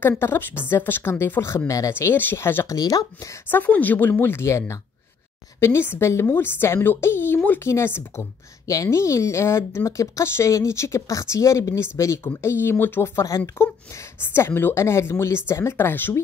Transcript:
كنطربش بزاف فاش كنضيفوا الخمارات، غير شي حاجة قليله. صافي نجيبوا ال moule ديالنا. بالنسبة لل moule استعملوا اي moule كيناسبكم، يعني هاد ما كيبقاش، يعني هادشي كيبقى اختياري بالنسبة لكم، اي moule توفر عندكم استعملوا. أنا هاد ال moule اللي استعملت راه شوية.